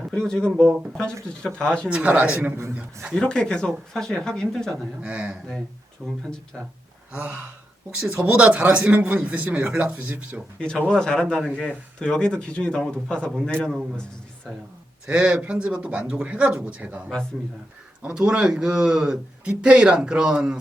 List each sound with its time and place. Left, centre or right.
0.1 s speech: centre
1.9 s speech: centre
3.2 s speech: centre
5.0 s speech: centre
10.6 s speech: centre
15.0 s speech: centre
18.0 s speech: centre